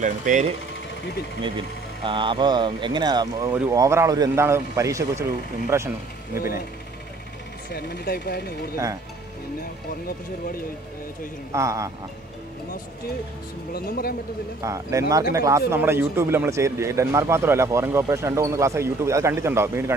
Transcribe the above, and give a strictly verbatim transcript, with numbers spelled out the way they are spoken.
പേര് മിബിൻ. മിബിൻ. അപ്പോൾ എങ്ങനെ ഒരു ഓവറോൾ ഒരു എന്താണ് പരീക്ഷയെക്കുറിച്ചൊരു ഇംപ്രഷൻ മിബിനെ? സ്റ്റേറ്റ്മെന്റ് ടൈപ്പ് ആയിരുന്നു കൂടുതൽ. പിന്നെ ഫോറിൻ കോപ്പറേഷൻ ഒരുപാട് ചോദിച്ചിട്ടുണ്ട്. ആ ആ ആ ഓൾമോസ്റ്റ് സിമ്പിളൊന്നും പറയാൻ പറ്റത്തില്ല. ആ ഡെൻമാർക്കിന്റെ ക്ലാസ് നമ്മുടെ യൂട്യൂബിൽ നമ്മൾ ചെയ്ത്, ഡെൻമാർക്ക് മാത്രമല്ല ഫോറിൻ കോപ്പറേഷൻ രണ്ടോ മൂന്ന് ക്ലാസ് യൂട്യൂബിൽ അത് കണ്ടിട്ടുണ്ടോ? വീണ്ടും.